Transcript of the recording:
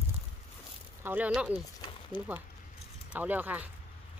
เฒ่าแล้วเนาะนี่ นี่ค่ะ เฒ่าแล้วค่ะ